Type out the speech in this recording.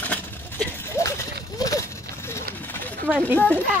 Manita.